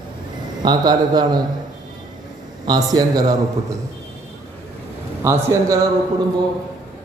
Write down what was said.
ആ കാലത്താണ് ആസിയാൻ കരാർ ഒപ്പിട്ടത്. ആസിയാൻ കരാർ ഒപ്പിടുമ്പോൾ